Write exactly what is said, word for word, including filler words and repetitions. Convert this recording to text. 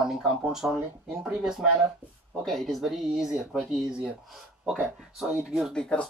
Compounds only in previous manner. Okay, it is very easier, quite easier. Okay, so it gives the corresponding.